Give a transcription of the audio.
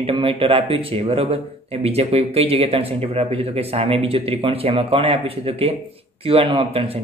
Centimetre આપ્યું છે, બરોબર? બીજા કોઈ કઈ જગ્યાએ 3 સેન્ટીમીટર આપ્યું છે? તો કે સામે બીજો ત્રિકોણ છે, એમાં કોણે આપ્યું છે? તો કે ક્યુઆરનું માપ 3.